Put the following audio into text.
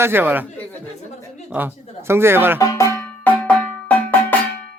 다시 해봐라. 성재 해봐라.